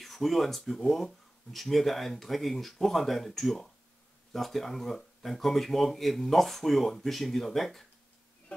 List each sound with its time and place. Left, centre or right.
0.0 s speech: centre